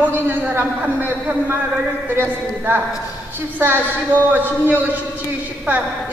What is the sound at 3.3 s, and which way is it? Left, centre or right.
A man's voice, right.